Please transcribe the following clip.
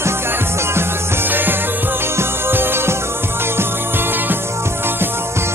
Sacar.